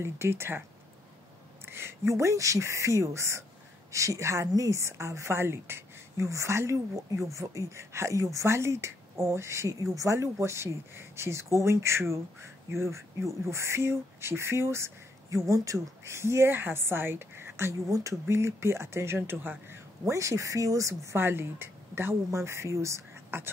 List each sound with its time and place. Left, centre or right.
0.0 s a woman's voice: right
1.7 s a woman's voice: right
21.2 s speech: right